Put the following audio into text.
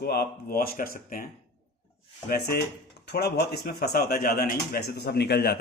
को आप वॉश कर सकते हैं। वैसे थोड़ा बहुत इसमें फंसा होता है, ज़्यादा नहीं, वैसे तो सब निकल जाता है।